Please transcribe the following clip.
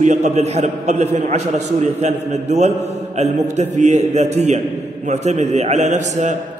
قبل الحرب، قبل 2010 سوريا كانت من الدول المكتفية ذاتيا، معتمدة على نفسها.